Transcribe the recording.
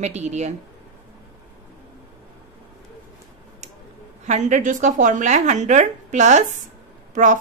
Material. 100 जो उसका formula है, 100 प्लस।